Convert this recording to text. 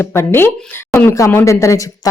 చెప్పండి. మీకు అమౌంట్ ఎంత చెప్తాను.